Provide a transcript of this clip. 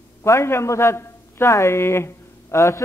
观世音菩萨在。